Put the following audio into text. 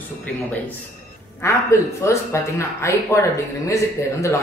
Supreme Mobiles. Apple first பார்த்தீங்கன்னா iPod அப்படிங்கிற music player வந்து.